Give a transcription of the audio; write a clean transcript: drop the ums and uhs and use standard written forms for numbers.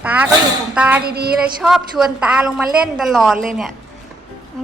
ตาก็อยู่ของตาดีๆเลยชอบชวนตาลงมาเล่นตลอดเลยเนี่ย